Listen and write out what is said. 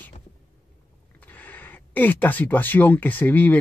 Esta situación que se vive.